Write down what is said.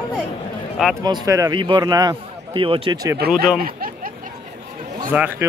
Atmosféra výborná, pivo tečie prúdom. Za chvíľu.